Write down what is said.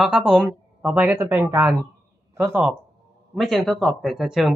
ครับผม ต่อไปก็จะเป็นการ ทดสอบ ไม่เชิงทดสอบแต่จะเชิง